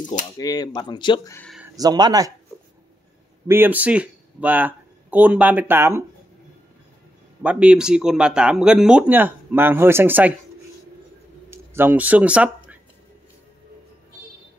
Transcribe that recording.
Của cái mặt bằng trước. Dòng bát này BMC và côn 38, bát BMC côn 38 gân mút nhá, màng hơi xanh xanh, dòng xương sắt.